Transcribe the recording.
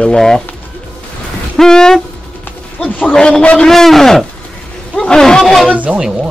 Law. What the fuck are all the weapons? What the fuck are all the weapons? There's only one.